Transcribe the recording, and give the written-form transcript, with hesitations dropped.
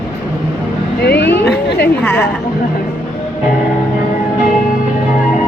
Eh, nahiya.